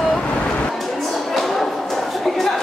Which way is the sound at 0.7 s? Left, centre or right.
Centre.